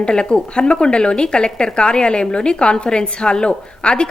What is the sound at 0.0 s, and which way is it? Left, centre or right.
Speech, left.